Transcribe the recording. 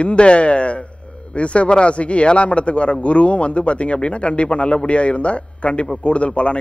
இந்த ரிஷபராசிக்கு 7ஆம் இடத்துக்கு வர குருவும் வந்து பார்த்தீங்க அப்படின்னா கண்டிப்பாக நல்லபடியாக இருந்தால் கண்டிப்பாக கூடுதல் பலனை.